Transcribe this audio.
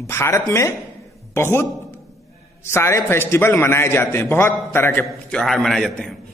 भारत में बहुत सारे फेस्टिवल मनाए जाते हैं, बहुत तरह के त्योहार मनाए जाते हैं।